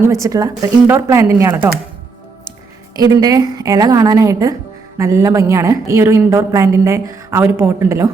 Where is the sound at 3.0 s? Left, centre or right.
Centre.